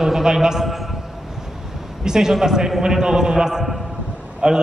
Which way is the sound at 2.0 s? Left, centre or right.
Centre.